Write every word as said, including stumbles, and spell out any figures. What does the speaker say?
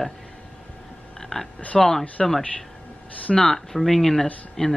I'm swallowing so much snot from being in this in